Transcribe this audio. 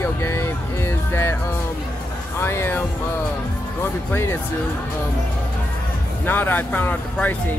Game is that I am going to be playing it soon. Now that I found out the pricing.